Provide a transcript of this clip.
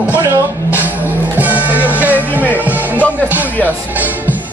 1. Señor G, dime, ¿dónde estudias?